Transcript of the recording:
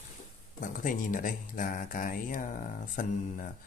Bạn có thể nhìn ở đây là cái phần.